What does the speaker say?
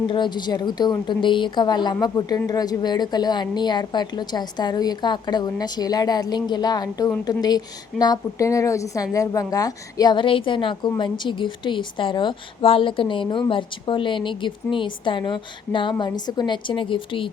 రోజు జరుగుతూ ఉంటుంది. ఇక వాళ్ళ అమ్మ పుట్టినరోజు వేడుకలు అన్ని ఏర్పాట్లు చేస్తారు. ఇక అక్కడ ఉన్న షీలా డార్లింగ్ ఇలా అంటూ ఉంటుంది, నా పుట్టినరోజు సందర్భంగా ఎవరైతే నాకు మంచి గిఫ్ట్ ఇస్తారో వాళ్ళకు నేను మర్చిపోలేని గిఫ్ట్ని ఇస్తాను. నా మనసుకు నచ్చిన గిఫ్ట్.